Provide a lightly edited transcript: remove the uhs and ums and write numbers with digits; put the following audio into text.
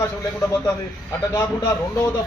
అవకాశం లేకుండా పోతుంది. అట్ట కాకుండా రెండవ.